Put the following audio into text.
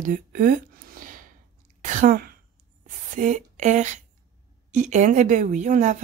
De E. Crin. C-R-I-N. Eh ben oui, on a